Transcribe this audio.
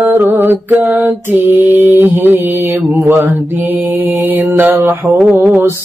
Barakatihim wahdinal.